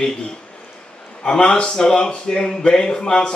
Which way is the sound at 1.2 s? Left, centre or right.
Left.